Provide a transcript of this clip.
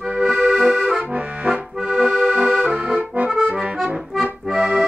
(no speech)